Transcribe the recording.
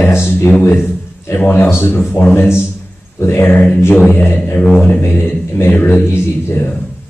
Has to do with everyone else's performance, with Aaron and Juliet and everyone. It made it really easy to.